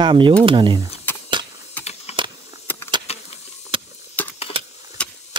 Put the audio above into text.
າມຢູ່ນະນີ້.